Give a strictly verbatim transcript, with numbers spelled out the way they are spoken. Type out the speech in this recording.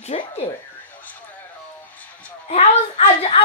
Drink it. How is I, I